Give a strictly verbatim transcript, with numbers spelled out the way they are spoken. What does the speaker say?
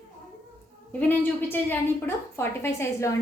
ఇవి నేను చూపించేది అన్ని ఇప్పుడు ఫార్టీ ఫైవ్ సైజ్లో.